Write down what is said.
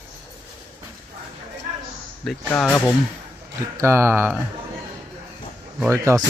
เด็กก้าครับผมเด็กก้า190